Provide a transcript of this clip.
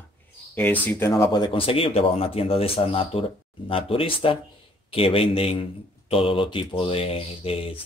Si usted no la puede conseguir, usted va a una tienda de esa naturista que venden todos los tipos de